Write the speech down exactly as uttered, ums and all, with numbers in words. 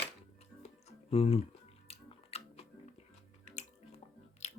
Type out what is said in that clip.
음.